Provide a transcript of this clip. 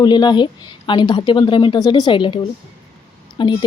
ठेवलेलं आहे आणि 10 ते 15 मिनटासाठी साईडला ठेवलं. आणि इथे.